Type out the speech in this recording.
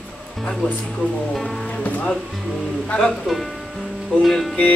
Algo así como un cacto con el que.